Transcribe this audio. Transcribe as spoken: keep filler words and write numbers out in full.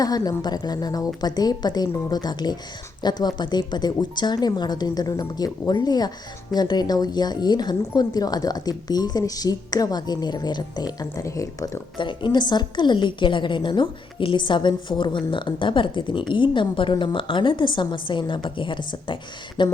ನಂಬರ್ಗಳನ್ನು ನಾವು ಪದೇ ಪದೇ ನೋಡೋದಾಗಲಿ ಅಥವಾ ಪದೇ ಪದೇ ಉಚ್ಚಾರಣೆ ಮಾಡೋದ್ರಿಂದಲೂ ನಮಗೆ ಒಳ್ಳೆಯ, ಅಂದರೆ ನಾವು ಯಾ ಏನು ಅಂದ್ಕೊತೀರೋ ಅದು ಅತಿ ಬೇಗನೆ ಶೀಘ್ರವಾಗಿ ನೆರವೇರುತ್ತೆ ಅಂತಲೇ ಹೇಳ್ಬೋದು. ಇನ್ನು ಸರ್ಕಲಲ್ಲಿ ಕೆಳಗಡೆ ನಾನು ಇಲ್ಲಿ seven four one ಅಂತ ಬರ್ತಿದ್ದೀನಿ. ಈ ನಂಬರು ನಮ್ಮ ಹಣದ ಸಮಸ್ಯೆಯನ್ನು ಬಗೆಹರಿಸುತ್ತೆ. ನಮ್ಮ.